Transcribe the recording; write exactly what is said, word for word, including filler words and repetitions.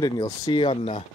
And you'll see on the